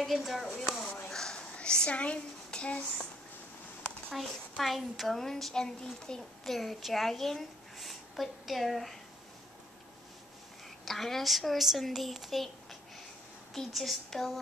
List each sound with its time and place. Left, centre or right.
0.0 s a woman's voice: centre
0.7 s a sound: centre
1.1 s speech: centre
4.1 s a woman's voice: centre
10.9 s a woman's voice: centre
13.7 s a woman's voice: centre